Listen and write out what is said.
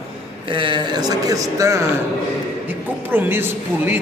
Essa questão de compromisso político.